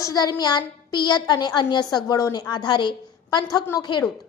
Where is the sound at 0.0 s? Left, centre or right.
Centre.